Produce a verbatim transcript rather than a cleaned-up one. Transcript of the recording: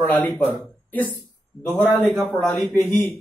प्रणाली पर, इस दोहरा लेखा प्रणाली पे ही।